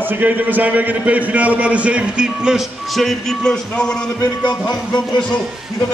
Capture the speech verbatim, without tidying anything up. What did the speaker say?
We zijn weer in de B-finale bij de zeventien plus. zeventien plus. Nou en aan de binnenkant Harm van Brussel. Die